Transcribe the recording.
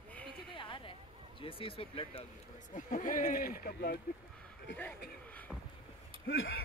पीछे कोई आ रहा है। जैसे इसमें ब्लड डाल दो थोड़ा सा।